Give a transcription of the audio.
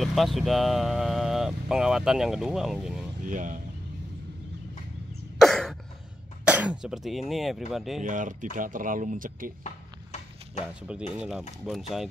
Lepas sudah pengawatan yang kedua mungkin ini. Iya. Seperti ini everybody. Biar tidak terlalu mencekik. Ya, seperti inilah bonsai.